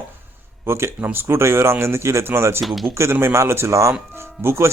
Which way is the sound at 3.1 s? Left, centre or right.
Right.